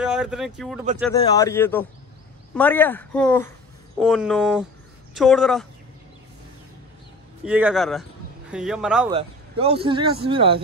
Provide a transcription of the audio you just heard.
यार इतने क्यूट बच्चे थे यार, ये तो मर गया। हाँ। ओ नो, छोड़ जरा। ये क्या कर रहा है? ये मरा हुआ है। क्या उसने जगह से भी रहा।